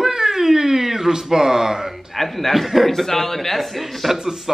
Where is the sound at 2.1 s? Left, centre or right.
Centre.